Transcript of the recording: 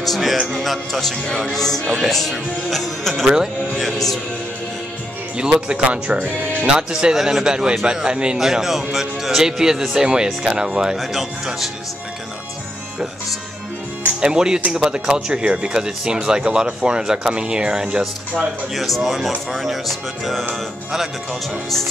Actually, I'm not touching drugs. Okay. It's true. Really? Yeah, it's true. You look the contrary. Not to say that in a bad way, but I mean, you know. I know, but JP is the same way. It's kind of like I don't touch this. I cannot. Good. And what do you think about the culture here? Because it seems like a lot of foreigners are coming here and just... Yes, more and more foreigners, but I like the culture. It's